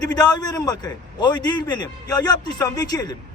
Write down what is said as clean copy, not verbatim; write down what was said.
Bir daha oy verin bakayım. Oy değil benim. Ya yaptıysam vekilim.